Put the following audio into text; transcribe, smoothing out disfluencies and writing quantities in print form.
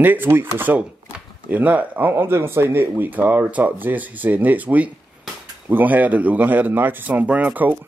Next week for sure. If not, I'm just gonna say next week. 'Cause I already talked to Jesse. He said next week we're gonna have the nitrous on brown coat.